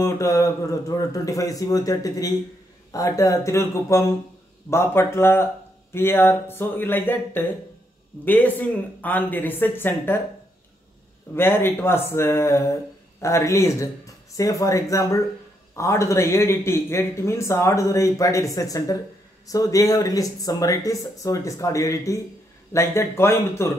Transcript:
25, CO 33 at Tirurkuppam, Bapatla, PR. So like that, basing on the research center where it was released. Say for example, Adudurai ADT. ADT means Adudurai Paddy Research Center. So they have released some varieties, so it is called ADT. Like that, Coimbatore.